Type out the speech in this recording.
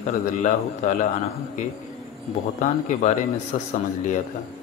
रज़ियल्लाहु ताला अन्हा के बोहतान के बारे में सच समझ लिया था।